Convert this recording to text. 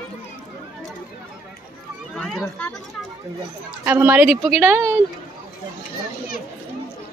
अब हमारे दीपू की डांस।